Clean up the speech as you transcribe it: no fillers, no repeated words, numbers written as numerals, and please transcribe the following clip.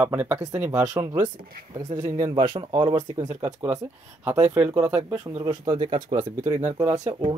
মানে Pakistani version dress, Pakistani Indian version, all over সিকোয়েন্সের কাজ করা আছে। হাতায় ফ্রেল করা থাকবে, সুন্দর করে সুতা দিয়ে কাজ করা আছে, ভিতরে ইনার করা আছে।